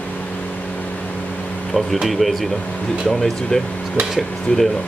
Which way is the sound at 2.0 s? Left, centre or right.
Centre.